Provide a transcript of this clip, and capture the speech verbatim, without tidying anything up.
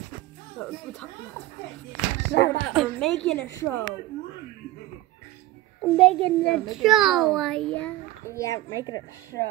No, we're, talking, we're, we're making a show. I'm making a show, yeah. Yeah, making a show.